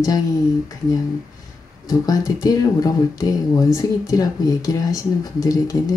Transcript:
굉장히 그냥 누구한테 띠를 물어볼 때 원숭이띠라고 얘기를 하시는 분들에게는.